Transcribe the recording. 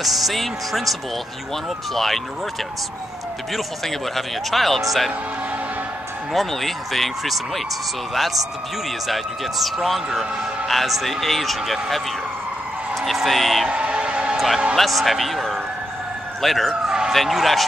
The same principle you want to apply in your workouts. The beautiful thing about having a child is that normally they increase in weight. So that's the beauty, is that you get stronger as they age and get heavier. If they got less heavy or lighter, then you'd actually